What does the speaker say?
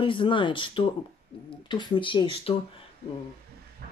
Знает, что туз мечей, что